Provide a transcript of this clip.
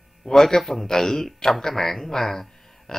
với cái phần tử trong cái mảng mà.